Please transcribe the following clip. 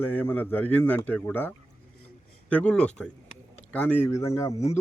ఏమైనా జరిగిందంటే కూడా తెగుళ్ళు వస్తాయి. కానీ ఈ విధంగా ముందు.